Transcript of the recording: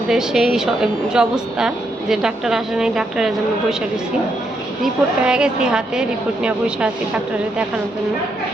সেই অবস্থা যে ডাক্তার আসে নাই, ডাক্তারের জন্য বসে রয়েছি। রিপোর্ট পেয়ে গেছি হাতে, রিপোর্ট নিয়ে বসে আছি ডাক্তারের দেখানোর জন্য।